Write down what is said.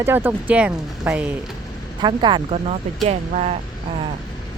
เจ้าต้องแจ้งไป ทางการก่อนเนาะไปแจ้งว่า